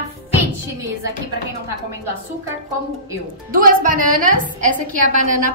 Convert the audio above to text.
Fitness aqui pra quem não tá comendo açúcar como eu. Duas bananas, essa aqui é a banana